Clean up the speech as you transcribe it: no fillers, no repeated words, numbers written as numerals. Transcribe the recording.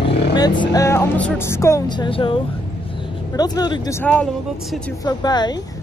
Met allemaal soorten scones en zo. Maar dat wilde ik dus halen, want dat zit hier vlakbij.